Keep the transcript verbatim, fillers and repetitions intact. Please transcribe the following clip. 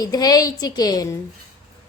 ধেই চিকেন।